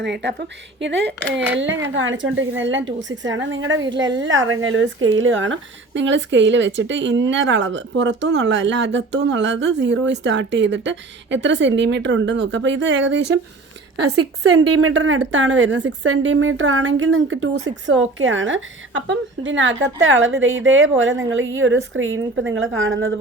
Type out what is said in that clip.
ആയിട്ട്. അപ്പം ഇത് എല്ലാം ഞാൻ കാണിച്ചുകൊണ്ടിരിക്കുന്ന എല്ലാം 2-6 ആണ്. നിങ്ങളുടെ വീട്ടിലെല്ലാവരുടെയും കയ്യിലും ഒരു സ്കെയിൽ കാണും. നിങ്ങൾ സ്കെയിൽ വെച്ചിട്ട് ഇന്നർ അളവ്, പുറത്തുനിന്നുള്ളതല്ല അകത്തുനിന്നുള്ളത് 0 സ്റ്റാർട്ട് ചെയ്തിട്ട് എത്ര സെൻറ്റിമീറ്റർ ഉണ്ട് നോക്കുക. അപ്പോൾ ഇത് ഏകദേശം 6 സെൻറ്റിമീറ്ററിനടുത്താണ് വരുന്നത്. 6 സെൻറ്റിമീറ്റർ ആണെങ്കിൽ നിങ്ങൾക്ക് 2-6 ഓക്കെ ആണ്. അപ്പം ഇതിനകത്തെ അളവ് ഇതേപോലെ നിങ്ങൾ ഈ ഒരു സ്ക്രീൻ ഇപ്പോൾ നിങ്ങൾ കാണുന്നത്.